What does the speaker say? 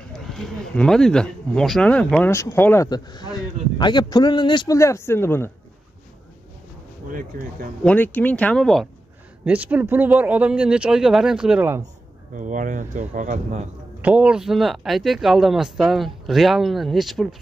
Nima deydi? Mashinani mana shu holati. Aka, pulini nechi pul deyapsiz endi buni? 12 ming kam. 12 ming kami bor. Nechi pul puli bor odamga necha oyga variant qilib bera olamiz? Variant yo'q, faqat naqd. To'g'risini aytaylik, aldamasdan, realni nechi pul.